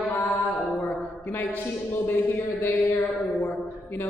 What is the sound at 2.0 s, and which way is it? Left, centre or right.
Speech, left.